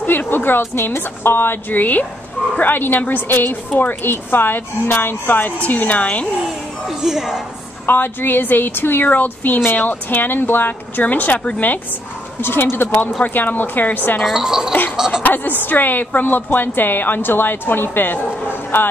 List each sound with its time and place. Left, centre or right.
0.0 s a woman's voice: left
5.6 s speech: left
6.9 s speech: centre
7.8 s a woman's voice: left
9.0 s speech: left
12.4 s a woman's voice: left
13.2 s speech: left
14.2 s speech: centre
15.2 s a woman's voice: left